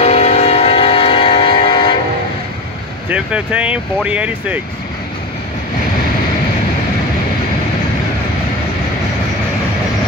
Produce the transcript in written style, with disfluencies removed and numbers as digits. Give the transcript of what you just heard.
10:15, 4086.